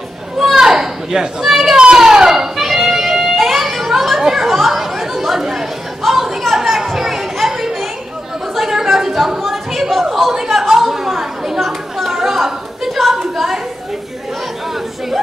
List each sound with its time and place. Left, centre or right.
0.6 s children playing: centre
1.8 s music: centre
3.3 s children playing: centre
4.2 s chatter: centre
8.5 s a sound: centre
10.7 s chatter: centre
12.3 s a sound: centre